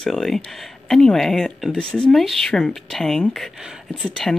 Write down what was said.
Silly. Anyway, this is my shrimp tank. It's a 10